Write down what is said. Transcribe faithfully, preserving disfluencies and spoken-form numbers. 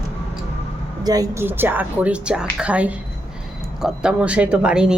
যাই কি চা করি, চা খাই। কর্তামশাই তো বাড়ি নেই।